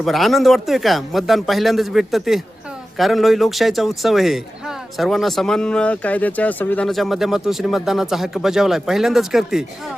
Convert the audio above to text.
बरं, आनंद वाटतोय का मतदान पहिल्यांदाच भेटतं ते? कारण लोकशाहीचा उत्सव आहे. सर्वांना समान कायद्याच्या संविधानाच्या माध्यमातून श्री मतदानाचा हक्क बजावलाय, पहिल्यांदाच करते.